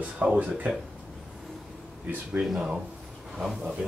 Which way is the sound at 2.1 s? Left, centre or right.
Right.